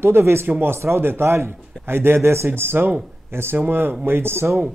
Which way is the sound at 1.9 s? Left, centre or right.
Right.